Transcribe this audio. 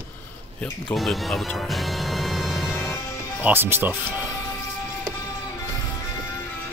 Yep, Gold Label Avatar Aang. Awesome stuff.